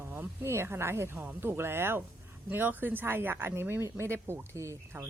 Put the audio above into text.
อม นี่คะน้าเห็ดหอมถูกแล้วอันนี้ก็ขึ้นช่ายยักษ์อันนี้ไม่ได้ปลูกทีแถว